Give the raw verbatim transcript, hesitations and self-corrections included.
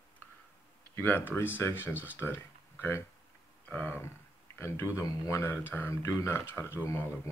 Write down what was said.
You got three sections of study, okay? Um, and do them one at a time. Do not try to do them all at once.